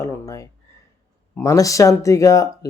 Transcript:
ఉన్నాయి. మనశ్శాంతిగా.